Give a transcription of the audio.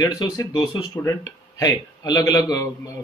150 से 200 स्टूडेंट है अलग अलग।